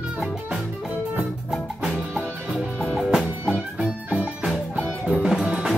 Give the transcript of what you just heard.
(no speech)